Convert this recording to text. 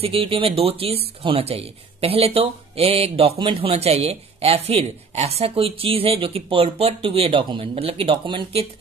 Security में दो चीज होना चाहिए। पहले तो एक डॉक्यूमेंट होना चाहिए या फिर ऐसा कोई चीज है जो कि purport to be a document, मतलब कि डॉक्यूमेंट के।